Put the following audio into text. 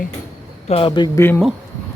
Sa Big Bimo.